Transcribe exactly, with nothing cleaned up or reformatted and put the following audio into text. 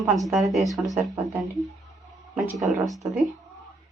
పంచదార వేసుకుంటే సరిపోద్దండి, మంచి కలర్ వస్తుంది.